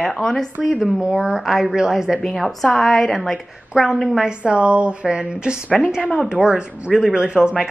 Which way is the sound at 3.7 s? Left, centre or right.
Centre.